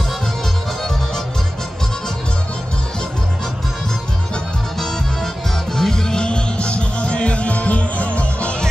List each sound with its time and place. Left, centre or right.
5.8 s music: centre